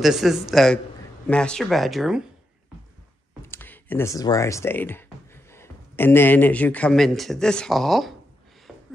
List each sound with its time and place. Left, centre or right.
0.0 s speech: centre
3.4 s speech: centre
8.7 s a sound: centre